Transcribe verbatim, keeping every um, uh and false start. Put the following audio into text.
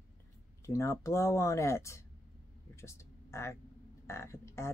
Do not blow on it. You're just add, add, adding.